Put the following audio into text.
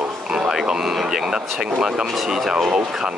唔係咁影得清。咁啊，今次就好近。